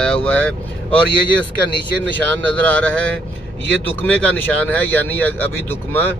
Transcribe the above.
हुआ है। और ये जो इसका नीचे निशान नज़र आ रहा है ये दुकमे का निशान है, यानी अभी दुकमा।